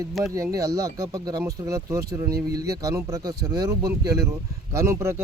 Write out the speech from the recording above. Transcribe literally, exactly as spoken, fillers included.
ಇದು ಮಾಡಿ ಹೆಂಗೆ ಎಲ್ಲ ಅಕ್ಕಪಕ್ಕ ಗ್ರಾಮಸ್ಥರಿಗೆಲ್ಲ ತೋರಿಸಿರು. ನೀವು ಇಲ್ಲಿಗೆ ಕಾನೂನು ಪ್ರಕಾರ ಸರ್ವೇರು ಬಂದು ಕೇಳಿರು, ಕಾನೂನು ಪ್ರಕಾರ.